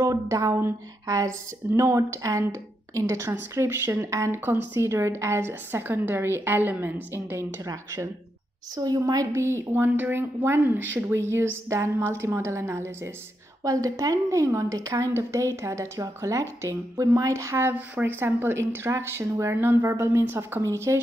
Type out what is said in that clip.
Wrote down as note and in the transcription and considered as secondary elements in the interaction. So you might be wondering, when should we use then multimodal analysis? Well, depending on the kind of data that you are collecting, we might have, for example, interaction where nonverbal means of communication